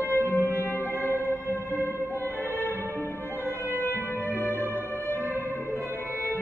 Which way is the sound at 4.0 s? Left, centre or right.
Left.